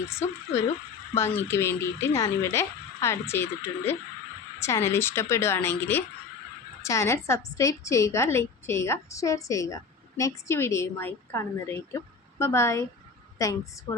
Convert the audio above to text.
ലീവ്സും ഒരു ഭംഗിക്ക് വേണ്ടിയിട്ട് ഞാനിവിടെ ആഡ് ചെയ്തിട്ടുണ്ട്. ചാനൽ ഇഷ്ടപ്പെടുകയാണെങ്കിൽ ചാനൽ സബ്സ്ക്രൈബ് ചെയ്യുക, ലൈക്ക് ചെയ്യുക, ഷെയർ ചെയ്യുക. നെക്സ്റ്റ് വീഡിയോയുമായി കാണുന്നവരേക്കും bye. Thanks for.